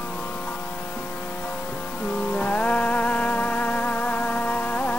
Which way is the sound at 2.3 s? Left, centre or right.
Left.